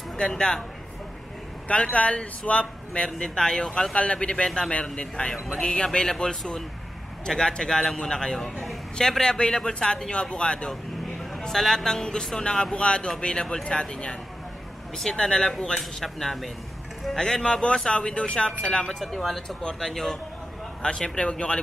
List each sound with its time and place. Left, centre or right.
0.2 s a man's voice: centre
1.7 s a man's voice: left; by 16.4 s centre
17.2 s a man's voice: centre
18.9 s a man's voice: centre